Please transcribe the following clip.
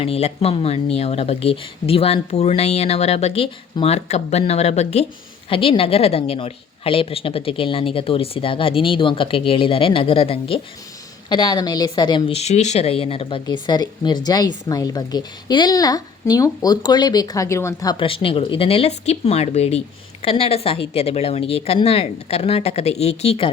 ಲಕ್ಷ್ಮಮ್ಮಣ್ಣಿಯವರ ಬಗ್ಗೆ, ದಿವಾನ್ ಪೂರ್ಣಯ್ಯನವರ ಬಗ್ಗೆ, ಮಾರ್ಕಬ್ಬನ್ನವರ ಬಗ್ಗೆ, ಹಾಗೆ ನಗರದಂಗೆ ನೋಡಿ. ಹಳೆಯ ಪ್ರಶ್ನೆ ಪತ್ರಿಕೆಯಲ್ಲಿ ನಾನೀಗ ತೋರಿಸಿದಾಗ 15 ಅಂಕಕ್ಕೆ ಕೇಳಿದ್ದಾರೆ ನಗರದಂಗೆ. ಅದಾದ ಮೇಲೆ ಸರ್ ಎಂ ವಿಶ್ವೇಶ್ವರಯ್ಯನರ ಬಗ್ಗೆ, ಸರ್ ಮಿರ್ಜಾ ಇಸ್ಮಾಯಿಲ್ ಬಗ್ಗೆ, ಇದೆಲ್ಲ ನೀವು ಓದ್ಕೊಳ್ಳೇಬೇಕಾಗಿರುವಂತಹ ಪ್ರಶ್ನೆಗಳು. ಇದನ್ನೆಲ್ಲ ಸ್ಕಿಪ್ ಮಾಡಬೇಡಿ. ಕನ್ನಡ ಸಾಹಿತ್ಯದ ಬೆಳವಣಿಗೆ, ಕರ್ನಾಟಕದ ಏಕೀಕರಣ.